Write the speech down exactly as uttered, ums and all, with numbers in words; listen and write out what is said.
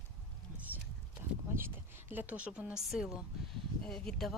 Ось так, бачите, для того, щоб вона силу віддавала.